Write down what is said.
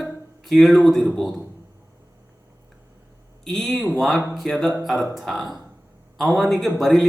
ಕೇಳುವುದಿರ್ಬೋದು. ಈ ವಾಕ್ಯದ ಅರ್ಥ ಅವನಿಗೆ ಬರೀಲಿಕ್ಕೆ.